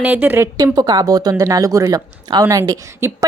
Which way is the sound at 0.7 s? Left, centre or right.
Right.